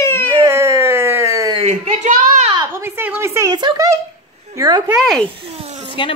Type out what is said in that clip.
Yay! Good job. Let me see. Let me see. It's okay. You're okay. It's going to